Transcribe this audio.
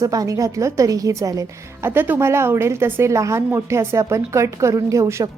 पाणी घातलं तरीही चालेल. आता तुम्हाला आवडेल तसे लहान मोठे असे आपण कट करून घेऊ शकतो.